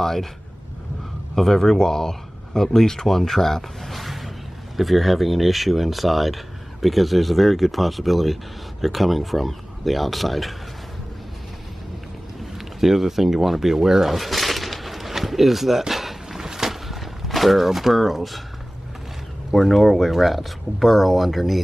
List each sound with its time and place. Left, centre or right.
0.0 s speech: centre
1.3 s speech: centre
12.4 s speech: centre
13.7 s a sound: centre
16.3 s boat: centre
16.8 s a sound: centre
17.9 s speech: centre
19.5 s speech: centre